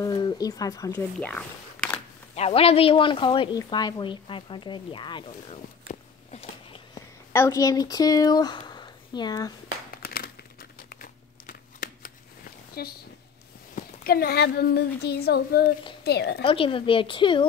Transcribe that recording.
E500, yeah. Yeah, whatever you want to call it, E5 or E500, yeah, I don't know. LG enV2, yeah. Just gonna have a move these over there. LG Revere 2.